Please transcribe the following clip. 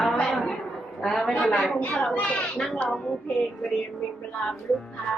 ไม่เป็นไร คาราโอเกะนั่งร้องเพลงเรียนมีเวลาลูกค้า